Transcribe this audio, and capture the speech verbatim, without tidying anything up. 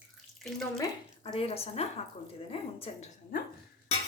ಇನ್ನೊಮ್ಮೆ ಅದೇ ರಸನ ಹಾಕ್ಕೊತಿದ್ದೇನೆ, ಹುಣಸೆಹಣ್ಣು ರಸನ.